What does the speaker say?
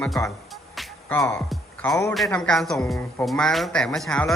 มาก่อน ก็เขาได้ทำการส่งผมมาตั้งแต่เมื่อเช้าแล้ว.